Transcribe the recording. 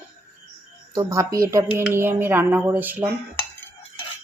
তো ভাপিয়ে টাপিয়ে নিয়ে আমি রান্না করেছিলাম।